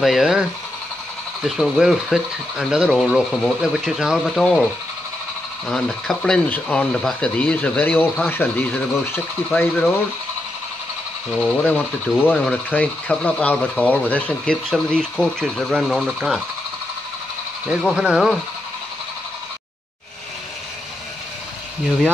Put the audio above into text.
Here. This one will fit another old locomotive, which is Albert Hall. And the couplings on the back of these are very old-fashioned. These are about 65-year-old. So what I want to do, I want to try and couple up Albert Hall with this and give some of these coaches a run on the track. There you go for now. Here we are.